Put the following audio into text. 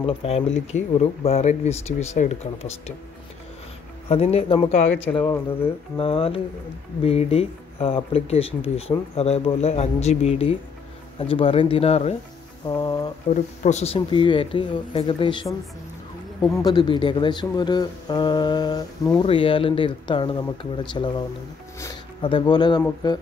നമ്മളെ ഫാമിലിക്ക് ഒരു Bahrain visit visa എടുക്കണം ഫസ്റ്റ്. അതിന് നമുക്കാകെ ചിലവാകുന്നത് 4 BD application ഫീസും അതേപോലെ 5 BD 5 Bahrain dinar ഒരു പ്രോസസ്സിങ് ഫീയുമായിട്ട് ഏകദേശം 9 BD, ഏകദേശം ഒരു 100 റിയാലിന്റെ അടുത്താണ് നമുക്കിവിടെ ചിലവാകുന്നത്. അതേപോലെ നമുക്ക്.